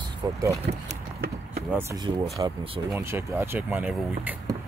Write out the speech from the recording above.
Fucked up. So that's usually what's happening. So you want to check it. I check mine every week.